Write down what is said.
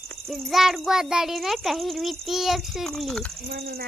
ती जाड गोदाडी नाही का हिरवी, ती एक सुटली. म्हणून.